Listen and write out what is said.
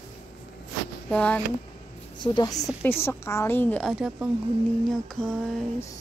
Dan sudah sepi sekali, nggak ada penghuninya guys.